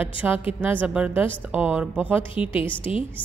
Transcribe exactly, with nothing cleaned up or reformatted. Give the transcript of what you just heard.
अच्छा, कितना ज़बरदस्त और बहुत ही टेस्टी।